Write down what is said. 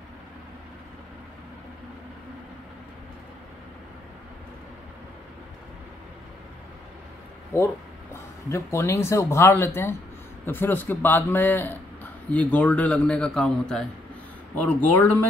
और जब कोनिंग से उभार लेते हैं तो फिर उसके बाद में ये गोल्ड लगने का काम होता है। और गोल्ड में।